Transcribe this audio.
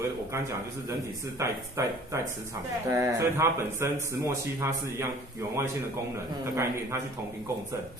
我刚讲就是人体是带磁场的，所以它本身石墨烯它是一样远红外线的功能的概念，它去同频共振。